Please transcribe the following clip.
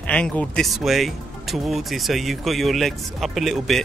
Angled this way towards you, so you've got your legs up a little bit.